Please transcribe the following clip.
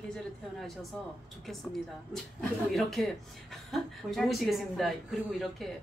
계절에 태어나셔서 좋겠습니다. 그리고 이렇게 좋으시겠습니다. 그리고 이렇게.